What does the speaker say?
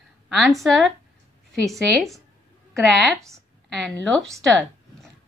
Answer: fishes, crabs and lobster.